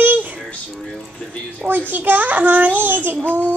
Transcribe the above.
Very surreal. The views. What you got, honey? Is it good?